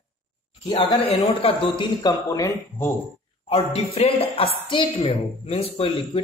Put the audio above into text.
कि अगर एनोड का 2-3 कंपोनेंट हो और डिफरेंट स्टेट में हो, मीन्स कोई लिक्विड।